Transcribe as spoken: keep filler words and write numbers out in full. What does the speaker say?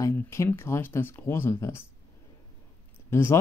Ein kindgerechtes Gruselfest.